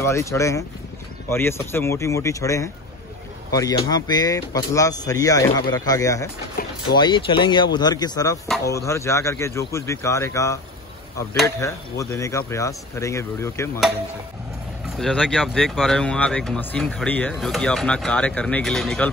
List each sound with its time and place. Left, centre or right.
0.0 s speech: centre
15.0 s speech: centre